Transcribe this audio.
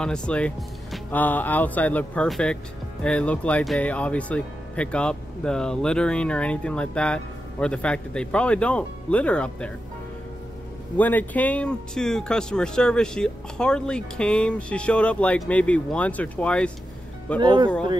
Honestly, outside looked perfect. It looked like they obviously pick up the littering or anything like that, or the fact that they probably don't litter up there. When it came to customer service, she hardly came. She showed up like maybe once or twice, but overall.